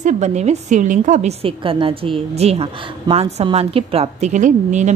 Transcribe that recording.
से बने हुए शिवलिंग का अभिषेक करना चाहिए। जी हाँ, मान सम्मान की प्राप्ति के लिए नीलम।